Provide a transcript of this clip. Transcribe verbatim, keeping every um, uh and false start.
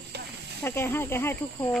ถ้าแกให้แกให้ทุกคน